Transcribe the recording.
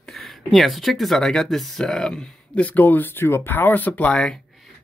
Yeah, so check this out. I got this, this goes to a power supply.